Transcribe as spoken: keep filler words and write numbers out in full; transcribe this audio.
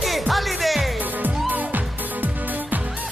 Holiday!